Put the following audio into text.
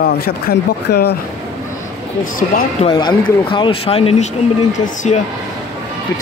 Ich habe keinen Bock, groß zu warten, weil einige Lokale scheinen nicht unbedingt jetzt hier.